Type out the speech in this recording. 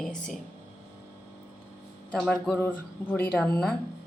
নিয়েছি। তা আমার গরুর ভুড়ি রান্না।